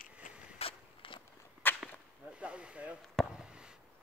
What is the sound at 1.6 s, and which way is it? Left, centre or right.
Whip, left.